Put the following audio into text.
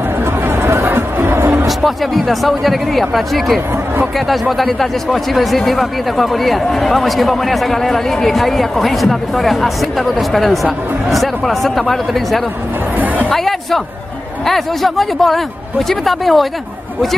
Esporte é vida, saúde e alegria. Pratique qualquer das modalidades esportivas e viva a vida com harmonia. Vamos que vamos nessa, galera. Ligue aí a corrente da vitória, acenda a luz da esperança. 0 para Santa Bárbara, também 0. Aí, Edson. Edson, jogou de bola, né? O time tá bem hoje, né? O time